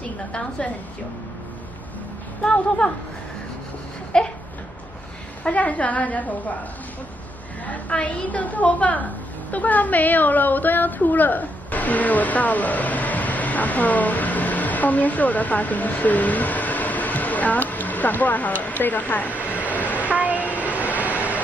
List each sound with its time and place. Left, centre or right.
0.3 s a woman's voice: centre
2.4 s a woman's voice: centre
4.1 s a woman's voice: centre
5.4 s a woman's voice: left
7.6 s a woman's voice: left
20.2 s a sound: right
20.7 s vehicle: right